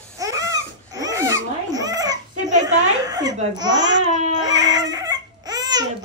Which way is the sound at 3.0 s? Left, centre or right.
Centre.